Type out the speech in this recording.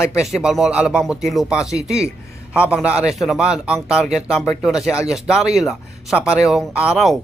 Festival Mall, Alabang, Muntinlupa City. Habang naaresto naman ang target number 2 na si alias Daryl sa parehong araw.